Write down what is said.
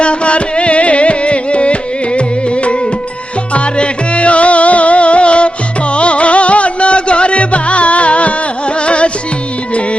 আরে আরে ও নগরবাসী রে।